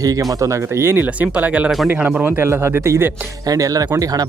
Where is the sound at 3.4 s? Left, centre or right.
Right.